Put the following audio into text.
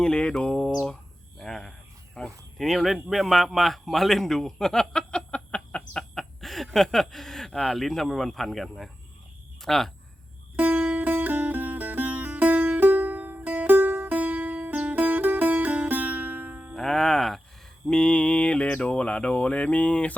เลโด ทีนี้มาเล่นมาเล่นดู ลิ้นทำไมมันพันกันนะ มีเลโดลาโดเลมี